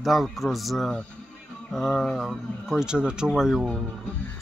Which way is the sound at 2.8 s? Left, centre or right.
Centre.